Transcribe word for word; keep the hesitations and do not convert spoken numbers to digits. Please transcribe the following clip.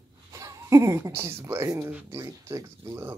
She's biting the chick's glove.